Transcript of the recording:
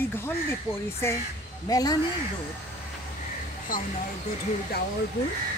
দীঘল দি পৰিছে মেলানিৰ ৰ'দ। শাওনৰ গধুৰ ডাৱৰবোৰ।